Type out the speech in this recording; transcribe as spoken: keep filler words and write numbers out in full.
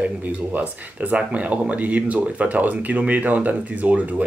Irgendwie sowas. Da sagt man ja auch immer, die heben so etwa tausend Kilometer und dann ist die Sohle durch.